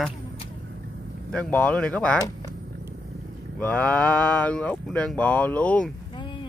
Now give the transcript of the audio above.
Đang bò luôn này các bạn. Wow, con ốc đang bò luôn.